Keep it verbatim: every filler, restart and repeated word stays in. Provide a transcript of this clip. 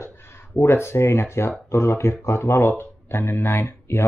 Uudet seinät ja todella kirkkaat valot tänne näin. Ja